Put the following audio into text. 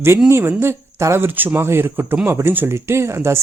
வெண்ணி வந்து தலவிருட்சமாக இருக்கட்டும் அப்படின்னு சொல்லிட்டு அந்த